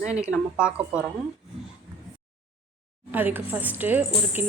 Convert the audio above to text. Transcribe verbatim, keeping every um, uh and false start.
இன்றைக்கி நம்ம பார்க்க போகிறோம். அதுக்கு ஃபஸ்ட்டு ஒரு கிண்ண.